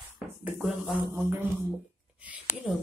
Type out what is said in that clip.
The grandma, my grandma, you know.